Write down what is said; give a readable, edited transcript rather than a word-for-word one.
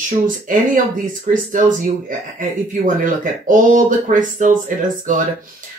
Choose any of these crystals. If you want to look at all the crystals, it is good.